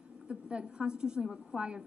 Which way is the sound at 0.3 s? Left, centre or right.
Right.